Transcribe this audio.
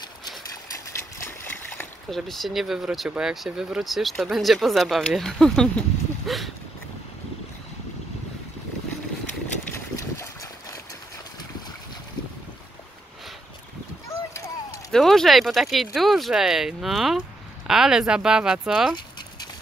To żebyś się nie wywrócił, bo jak się wywrócisz, to będzie po zabawie. Dłużej, po takiej dużej, no. Ale zabawa, co?